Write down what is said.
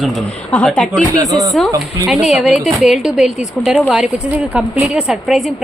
ఉంటుంది. 30 pieces. And ఎవరైతే bale to bale తీసుకుంటారో వారికి వచ్చేసి కంప్లీట్ గా సర్ప్రైజింగ్.